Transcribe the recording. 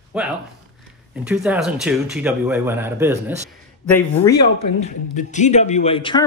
Well, in 2002, TWA went out of business. They've reopened the TWA terminal.